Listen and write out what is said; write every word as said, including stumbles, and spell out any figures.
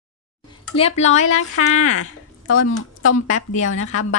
เรียบร้อยแล้วค่ะ ต้มต้มแป๊บเดียวนะคะ